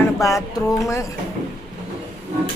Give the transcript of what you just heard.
Bathroom.